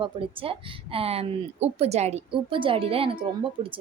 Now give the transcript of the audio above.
பிடிச்ச உப்பு ஜாடி. உப்பு ஜாடி தான் எனக்கு ரொம்ப பிடிச்சது.